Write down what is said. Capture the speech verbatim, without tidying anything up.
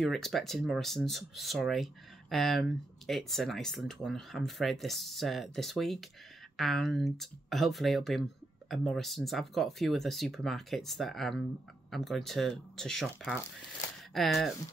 You're expecting Morrison's, sorry. Um, it's an Iceland one, I'm afraid, this uh, this week, and hopefully it'll be a Morrison's. I've got a few other supermarkets that I'm, I'm going to, to shop at. Uh,